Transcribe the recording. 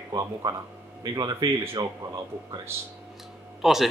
Mukana. Minkälainen fiilis joukkueella on pukkarissa? Tosi.